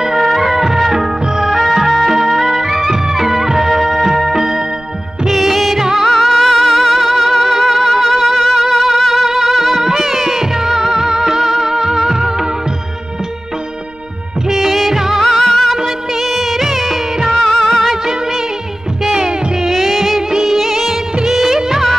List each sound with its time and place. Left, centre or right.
0.0 s music: centre
1.2 s music: centre
1.5 s music: centre
5.2 s music of bollywood: centre
6.0 s music: centre
10.3 s music: centre
14.5 s music of bollywood: centre
15.1 s music: centre
17.3 s music: centre
19.7 s music: centre
20.2 s music: centre